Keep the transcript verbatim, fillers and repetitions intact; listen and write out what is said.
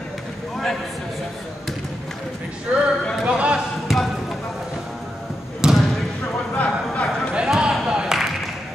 Make sure, Thomas. Make sure, one back, one back. Head on, guys.